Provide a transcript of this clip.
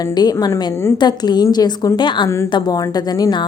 మనం ఎంత క్లీన్ చేసుకుంటే అంత బాగుంటుందని నా.